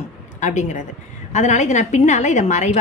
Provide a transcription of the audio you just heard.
அப்படிங்கிறது. அதனால் இதை நான் பின்னால் இதை மறைவாக.